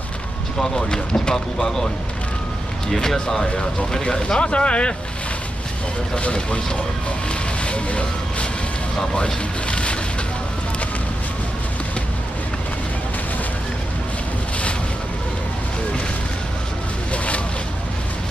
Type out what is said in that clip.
100块二啊，100 900块二，一个你爱三个啊，左边你个。哪三个？左边这就可以数了，都没有，310。